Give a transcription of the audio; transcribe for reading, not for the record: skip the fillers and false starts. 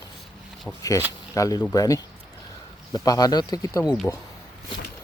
Okey, gali lube ni. Lepah pado tu kito bubuh.